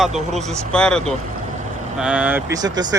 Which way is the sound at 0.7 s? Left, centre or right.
Centre.